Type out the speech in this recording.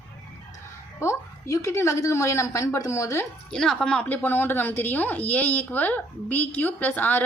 இப்போது யூக்ளிடியன் வகைத்தல் முறையை நம்ம பயன்படுத்தும் போது என்ன அப்பா அம்மா அப்ளை பண்ணுவோன்றது நமக்கு தெரியும். A equal b cube plus r.